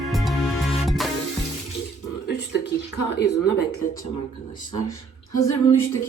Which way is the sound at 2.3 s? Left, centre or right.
Left.